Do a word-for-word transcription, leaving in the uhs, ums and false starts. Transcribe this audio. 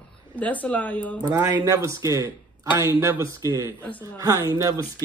That's a lie, y'all. But I ain't never scared. I ain't never scared. That's a lie. I ain't never scared.